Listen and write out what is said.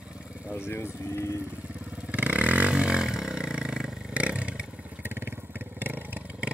Fazer os vídeos.